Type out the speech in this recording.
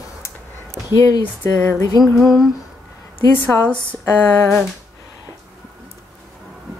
Here is the living room. This house.